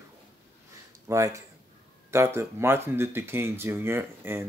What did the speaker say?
Like Dr. Martin Luther King Jr. And